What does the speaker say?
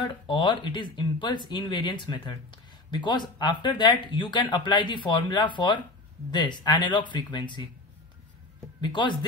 Or it is impulse invariance method, because after that you can apply the formula for this analog frequency, because